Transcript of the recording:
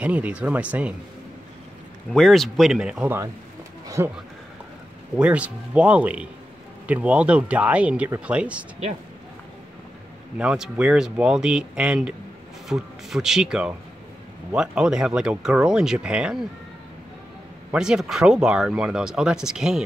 Any of these? What am I saying? Where's... Wait a minute, hold on. Where's Wally? Did Waldo die and get replaced? Yeah. Now it's Where's Waldi and Fuchiko. What? Oh, they have like a girl in Japan? Why does he have a crowbar in one of those? Oh, that's his cane.